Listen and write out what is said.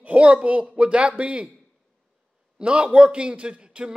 Horrible would that be? Not working to